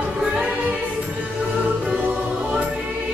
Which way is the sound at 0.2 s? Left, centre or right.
Centre.